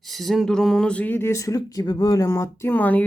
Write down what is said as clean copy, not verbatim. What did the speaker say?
Sizin durumunuz iyi diye sülük gibi böyle maddi manevi.